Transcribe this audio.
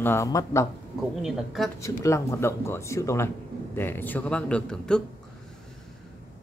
Mắt đọc cũng như là các chức năng hoạt động của chiếc đồng này để cho các bác được thưởng thức.